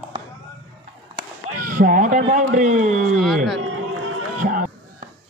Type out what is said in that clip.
Shot and boundary.